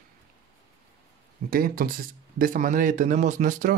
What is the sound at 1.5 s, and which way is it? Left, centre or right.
Speech, right.